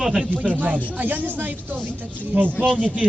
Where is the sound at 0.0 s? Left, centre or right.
Right.